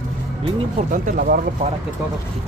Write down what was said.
Bien importante lavarlo para que todo.